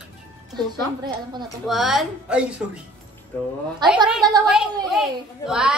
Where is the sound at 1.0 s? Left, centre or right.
Centre.